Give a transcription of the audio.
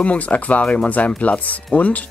Strömungsaquarium an seinem Platz und